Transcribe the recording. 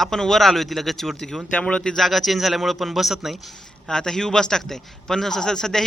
आपण वर आलोय तिला गच्चीवरती घेऊन, त्यामुळं ती जागा चेंज झाल्यामुळं पण बसत नाही. आता ही उभाच टाकते, पण सध्या ही.